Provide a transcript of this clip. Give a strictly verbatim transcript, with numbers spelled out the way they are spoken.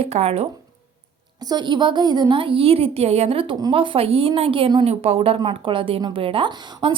ಕಾಳು. ಸೊ ಇವಾಗ ಇದನ್ನು ಈ ರೀತಿಯಾಗಿ, ಅಂದರೆ ತುಂಬ ಫೈನಾಗಿ ಏನು ನೀವು ಪೌಡರ್ ಮಾಡ್ಕೊಳ್ಳೋದೇನು ಬೇಡ, ಒಂದು.